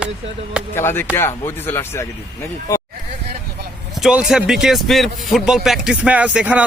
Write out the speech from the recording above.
খেলা দেখিয়া বৌদি চলে আসছে আগে দিন নাকি। চলছে বিকেএসপির football practice match. এখানে।